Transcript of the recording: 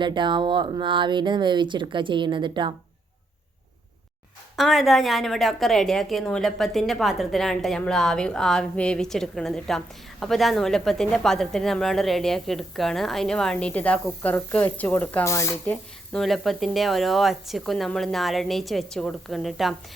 കേട്ടോ. ആവിയിൽ വേവിച്ചെടുക്കുക ചെയ്യണത് കേട്ടോ. ഇതാ ഞാനിവിടെ ഒക്കെ റെഡിയാക്കി നൂലപ്പത്തിന്റെ പാത്രത്തിലാണ് കേട്ടോ നമ്മൾ ആവി വേവിച്ചെടുക്കുന്നത് കേട്ടോ. അപ്പോൾ ഇതാ നൂലപ്പത്തിന്റെ പാത്രത്തിൽ നമ്മളവിടെ റെഡിയാക്കി എടുക്കുകയാണ്. അതിന് വേണ്ടിയിട്ട് ഇതാ കുക്കർക്ക് വെച്ച് കൊടുക്കാൻ വേണ്ടിയിട്ട് നൂലപ്പത്തിന്റെ ഓരോ അച്ചുക്കും നമ്മൾ നാലെണ്ണീച്ച് വെച്ച് കൊടുക്കുന്നുണ്ട് കേട്ടോ.